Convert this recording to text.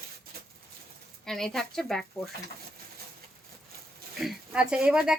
And এই থাকছে back portion. আচ্ছা, এবার।